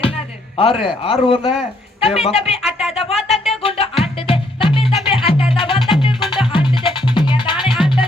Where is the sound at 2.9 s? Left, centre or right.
Left.